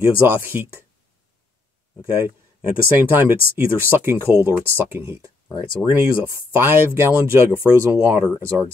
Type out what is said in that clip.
Gives off heat. Okay? And at the same time, it's either sucking cold or it's sucking heat. All right, so we're going to use a 5-gallon jug of frozen water as our